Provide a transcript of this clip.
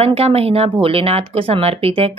सावन का महीना भोलेनाथ को समर्पित है।